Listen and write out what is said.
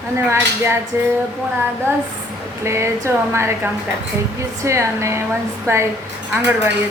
અને વાગ્યા છે 9:45, એટલે જો અમારે કામકાજ થઈ ગયું છે અને વંશભાઈ આંગણવાડીએ.